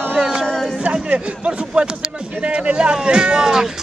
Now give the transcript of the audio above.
Sangre, por supuesto se mantiene en el arte.